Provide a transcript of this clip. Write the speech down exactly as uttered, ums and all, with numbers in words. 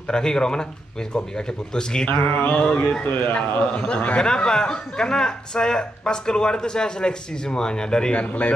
Terakhir ke mana? Wis kok kaki putus gitu. Oh gitu ya. Kenapa? Karena saya pas keluar itu saya seleksi semuanya dari.